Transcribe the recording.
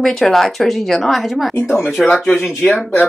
O Merthiolate hoje em dia não arde mais. Então, o Merthiolate de hoje em dia é